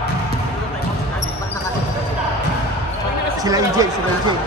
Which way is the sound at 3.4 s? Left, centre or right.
Centre.